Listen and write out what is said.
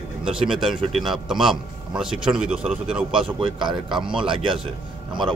નરસિંહ મહેતા યુનિવર્સિટીના તમામ અમારા શિક્ષણવિદો, સરસ્વતીના ઉપાસકો એ કામમાં લાગ્યા છે. અમારા.